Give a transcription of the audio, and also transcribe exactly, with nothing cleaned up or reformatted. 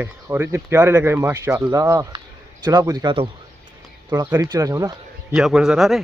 और इतने प्यारे लग रहे हैं माशाअल्लाह। चलो आपको दिखाता हूँ, थोड़ा करीब चला जाऊँ ना, ये आपको नज़र आ रहे हैं।